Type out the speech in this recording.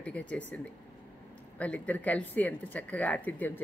చేసింది. వాళ్ళిద్దరు కలిసి ఎంత చక్కగా ఆతిథ్యం.